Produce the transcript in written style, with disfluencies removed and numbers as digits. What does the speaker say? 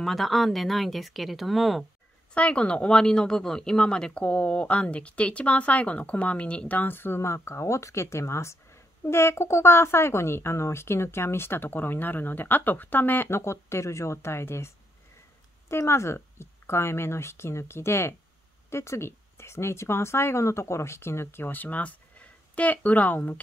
まだ編んでないんですけれども、最後の終わりの部分、今までこう編んできて、一番最後の細編みに段数マーカーをつけてます。で、ここが最後に引き抜き編みしたところになるので、あと2目残ってる状態です。で、まず1回目の引き抜きで、次ですね、一番最後のところ引き抜きをします。で、裏を向け